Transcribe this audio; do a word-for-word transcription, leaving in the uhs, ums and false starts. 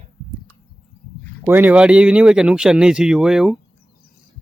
કોઈની વાડી એવી નહીં હોય કે નુકસાન નહીં થયું હોય એવું.